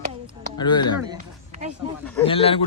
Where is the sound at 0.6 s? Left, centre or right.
Centre.